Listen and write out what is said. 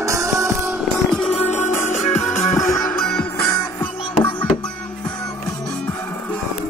(no speech)